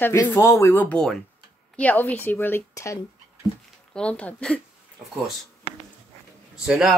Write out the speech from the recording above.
Before we were born. Yeah, obviously, we're like 10. Well, I'm 10. Of course. So now.